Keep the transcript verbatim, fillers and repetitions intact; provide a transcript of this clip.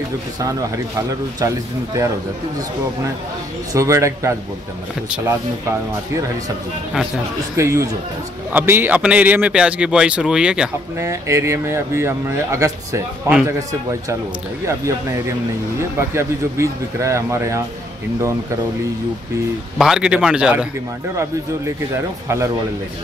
जो किसान हरी फालर वो चालीस दिन में तैयार हो जाती है, जिसको अपने सोबेड़ा की प्याज बोलते हैं हमारे। अच्छा। सलाद में काम आती है और हरी सब्जी में। अच्छा। उसका यूज होता है इसका। अभी अपने एरिया में प्याज की बुआई शुरू हुई है क्या? अपने एरिया में अभी हमने अगस्त से पाँच अगस्त से बुआई चालू हो जाएगी। अभी अपने एरिया में नहीं हुई है। बाकी अभी जो बीज बिक रहा है हमारे यहाँ हिंडौन, करौली, यूपी, बाहर की डिमांड ज़्यादा की डिमांड है। और अभी जो लेके जा रहे हो फालर वाले लेके।